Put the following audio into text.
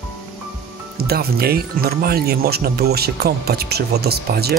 Dawniej normalnie można było się kąpać przy wodospadzie.